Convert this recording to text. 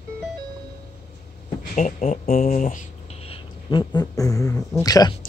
Okay.